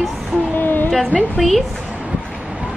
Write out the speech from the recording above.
Jasmine, please.